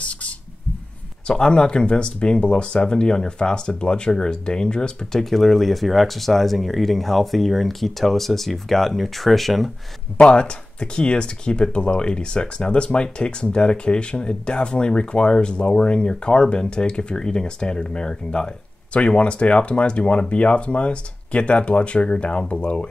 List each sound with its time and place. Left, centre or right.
0.0 s a sound: left
1.2 s speech: left
5.2 s speech: centre
10.3 s speech: left